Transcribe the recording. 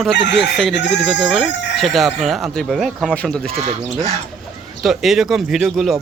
হয়তো 2-1 সেকেন্ডের দিকে দিকে হতে পারে, সেটা আপনারা আন্তরিকভাবে ক্ষমা সুন্দর দৃষ্টি দেখবেন বন্ধুরা। তো এইরকম ভিডিওগুলো।